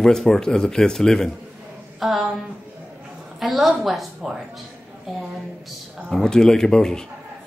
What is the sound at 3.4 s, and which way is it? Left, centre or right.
A woman's voice, centre.